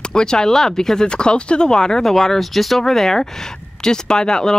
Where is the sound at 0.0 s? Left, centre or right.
Centre.